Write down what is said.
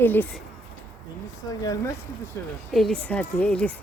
Elis. Elisa gelmez ki dışarı. Elisa diye Elis.